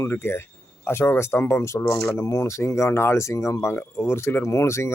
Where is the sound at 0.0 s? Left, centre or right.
Left.